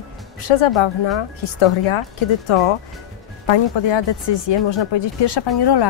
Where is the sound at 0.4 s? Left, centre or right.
Left.